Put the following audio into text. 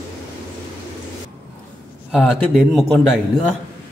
Tiếp đến một con đẩy nữa.